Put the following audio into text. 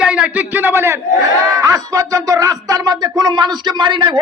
নাই, ঠিক কিনা বলেন? আজ পর্যন্ত রাস্তার মধ্যে কোনো মানুষকে মারি নাই।